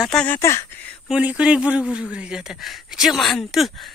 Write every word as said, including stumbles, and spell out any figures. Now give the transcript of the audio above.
Gata gata. Unik unik buru buru gata. Mantul.